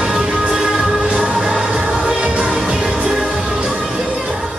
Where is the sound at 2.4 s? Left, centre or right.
Centre.